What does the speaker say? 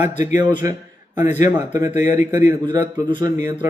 જગ્યાઓ છે અને જેમાં તમે તૈયારી કરીને ગુજરાત પ્રદૂષણ નિયંત્રણ.